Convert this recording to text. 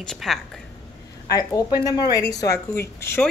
Each pack. I opened them already so I could show